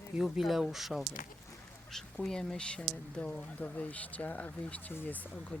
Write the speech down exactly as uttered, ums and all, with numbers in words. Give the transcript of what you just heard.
Jubileuszowy. Szykujemy się do, do wyjścia, a wyjście jest o godzinie.